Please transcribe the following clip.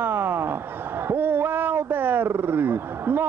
O Helder.